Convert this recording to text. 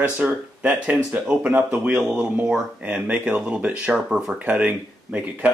That tends to open up the wheel a little more and make it a little bit sharper for cutting, make it cut